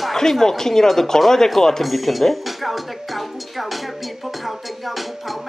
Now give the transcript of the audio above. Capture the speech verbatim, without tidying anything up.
Crip walking이라도 걸어야 될 것 같은 비트인데? กูเก่าแต่เก่ากูเก่าแค่ beat พวกเขาแต่เงากูเผา